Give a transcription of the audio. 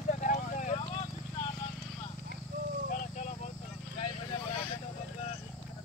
चलो चलो।